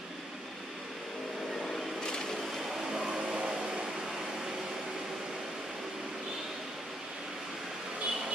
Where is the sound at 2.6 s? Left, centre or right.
Centre.